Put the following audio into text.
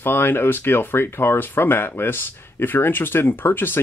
Fine O-scale freight cars from Atlas. If you're interested in purchasing